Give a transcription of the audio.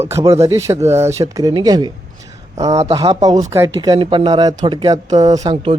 खबरदारी शेतकऱ्यांनी घ्यावी. आता हा पाऊस काय ठिकाणी पडणार आहे थोडक्यात सांगतो.